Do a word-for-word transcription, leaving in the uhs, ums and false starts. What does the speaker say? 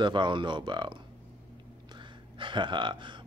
Stuff I don't know about.